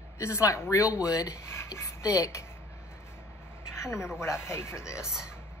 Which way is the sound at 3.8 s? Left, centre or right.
Left.